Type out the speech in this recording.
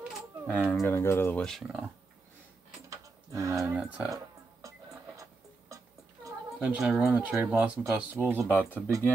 And I'm gonna go to the wishing well. And then that's it. Attention everyone, the Cherry Blossom Festival is about to begin.